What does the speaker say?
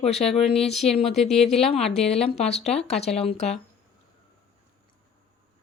পরিষ্কার করে নিয়েছি, এর মধ্যে দিয়ে দিলাম। আর দিয়ে দিলাম 5টা কাঁচা লঙ্কা।